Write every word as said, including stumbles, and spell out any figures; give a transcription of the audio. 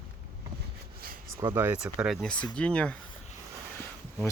Складається переднє сидіння.